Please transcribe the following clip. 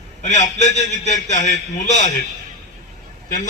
आणि आपले जे विद्यार्थी आहेत, मुलं आहेत, त्यांना.